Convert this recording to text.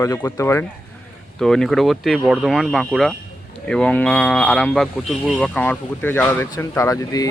যোগাযোগ করতে পারেন। তো নিকটবর্তী বর্ধমান, বাঁকুড়া এবং আরামবাগ, কোতুলপুর বা কামারপুকুর থেকে যারা দেখছেন তারা যদি